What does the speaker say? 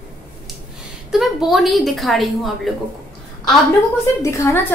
तो मैं वो नहीं दिखा रही हूँ आप लोगों को, आप लोगों को सिर्फ दिखाना।